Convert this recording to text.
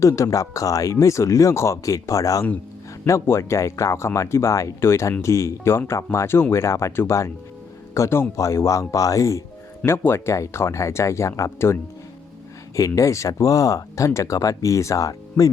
ต้นตำรับขายไม่สนเรื่องขอบเขตพลัง นักบวชใหญ่กล่าวคำอธิบายโดยทันทีย้อนกลับมาช่วงเวลาปัจจุบัน ก็ต้องปล่อยวางไป นักบวชใหญ่ถอนหายใจอย่างอับจน เห็นได้ชัดว่าท่านจักรพรรดิปีศาจไม่